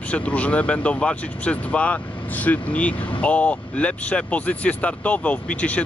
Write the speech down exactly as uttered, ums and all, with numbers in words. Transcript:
Drużyny będą walczyć przez dwa trzy dni o lepsze pozycje startowe, o wbicie się.